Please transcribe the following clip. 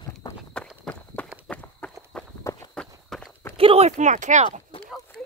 Get away from my cow.